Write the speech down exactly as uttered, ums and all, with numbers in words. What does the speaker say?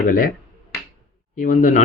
ಬೆಲೆ. ಈ ಒಂದು.